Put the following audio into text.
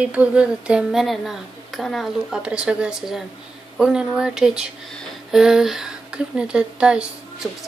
Put gledate mene na kanalu, a pre svega ja se zovem Ognjen Vujačić. Kliknite taj subscribe.